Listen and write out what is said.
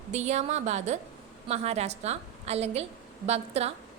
ദിയാമാബാദ് മഹാരാഷ്ട്ര, അല്ലെങ്കിൽ ബക്ത്ര.